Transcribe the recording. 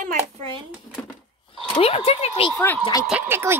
My friend. We are technically friends. I technically